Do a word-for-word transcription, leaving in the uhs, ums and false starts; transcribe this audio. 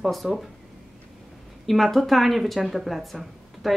Sposób. I ma totalnie wycięte plecy. Tutaj